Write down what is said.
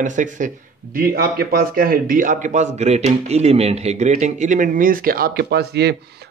-x है। D आपके पास क्या है, डी आपके पास ग्रेटिंग एलिमेंट है। Grating element means कि आपके पास ये